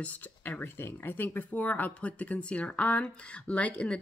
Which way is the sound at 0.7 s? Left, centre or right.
Left.